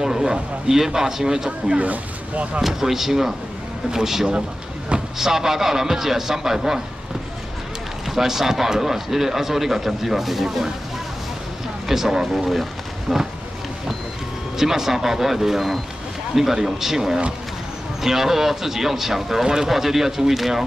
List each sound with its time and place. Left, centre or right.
0.0 s speech: centre
1.8 s speech: right
2.6 s speech: centre
8.1 s speech: centre
11.9 s speech: centre
14.6 s speech: centre